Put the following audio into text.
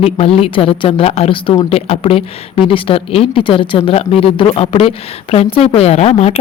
మళ్ళీ శరత్చంద్ర అరుస్తూ ఉంటే అప్పుడే మినిస్టర్, ఏంటి శరత్చంద్ర మీరిద్దరూ అప్పుడే ఫ్రెండ్స్ అయిపోయారా?